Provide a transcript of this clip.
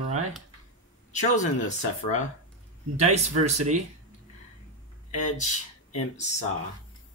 Chosen the Sephira. Diceversity. Edge Imp Saw.